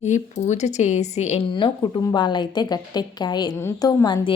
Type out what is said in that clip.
ఈ పూజ చేసి ఎన్నో కుటుంబాలు అయితే గట్టెక్కాయి. ఎంతోమంది.